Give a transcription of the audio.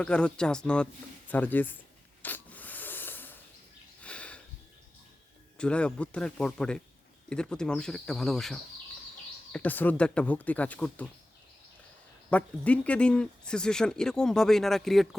দরকার হচ্ছে হাসনাত, সার্জিস। জুলাই অভ্যুত্থানের পরপরে এদের প্রতি মানুষের একটা ভালোবাসা, একটা শ্রদ্ধা, একটা ভক্তি কাজ করতো। বাট দিনকে দিন সিচুয়েশন এরকমভাবে এনারা ক্রিয়েট।